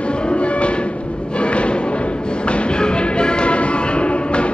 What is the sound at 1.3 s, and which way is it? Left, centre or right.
Music, left.